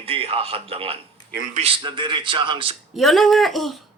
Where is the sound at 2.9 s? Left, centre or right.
Centre.